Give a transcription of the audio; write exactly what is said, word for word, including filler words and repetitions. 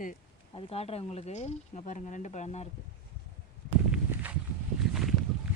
அது காட்டுறேன் உங்களுக்கு. இங்கே பாருங்கள், ரெண்டு பழம் தான் இருக்குது.